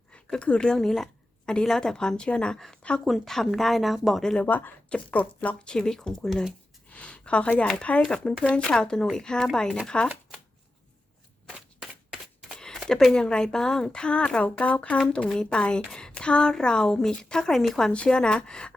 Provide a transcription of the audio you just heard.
ก็คือเรื่องนี้แหละ อันนี้แล้วแต่ความเชื่อนะ ถ้าคุณทำได้นะ บอกได้เลยว่าจะปลดล็อกชีวิตของคุณเลย ขอขยายไพ่กับเพื่อนๆชาวธนูอีก 5 ใบนะคะ จะเป็นอย่างไรบ้าง ถ้าเราก้าวข้ามตรงนี้ไป ถ้าใครมีความเชื่อนะ